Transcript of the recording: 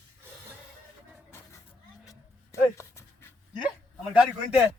এই, কি রে? আমার গাড়ি কইতে?